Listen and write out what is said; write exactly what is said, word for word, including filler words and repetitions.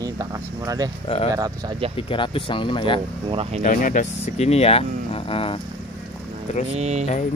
Ini tak kasih murah deh, tiga ratus aja. tiga ratus yang ini mah ya. Tuh, murah ini. Daunnya udah segini ya. Hmm. Uh-uh. Nah, terus ini, eh.